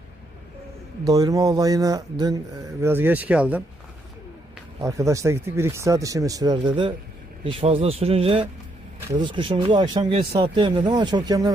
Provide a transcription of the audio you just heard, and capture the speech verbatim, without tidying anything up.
Doyurma olayına dün biraz geç geldim. Arkadaşlar gittik, bir iki saat işimiz sürer dedi. İş fazla sürünce yıldız kuşumuzu akşam geç saatte yemledim ama çok yemlemedim.